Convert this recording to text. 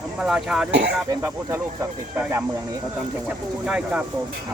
ธรรมราชาด้วยนะครับ เป็นพระพุทธรูปศักดิ์สิทธิ์ประจำเมืองนี้ ประจำจังหวัด ใช่ครับผม